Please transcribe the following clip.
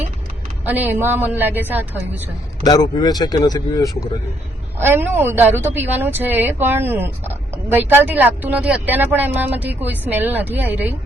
અને એમાં મને લાગે છે આ થયું છે. દારૂ પીવે છે કે નથી પીવે, શું કરે છે? એમનું દારૂ તો પીવાનું છે, પણ ગઈકાલથી લાગતું નથી. અત્યારના પણ એમનામાંથી કોઈ સ્મેલ નથી આવી રહી.